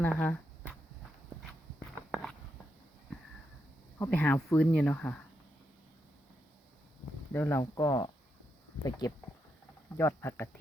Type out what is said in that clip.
นะคะ เขาไปหาฟืนอยู่เนาะค่ะ เดี๋ยวเราก็ ไปเก็บ ยอดผักกระถิน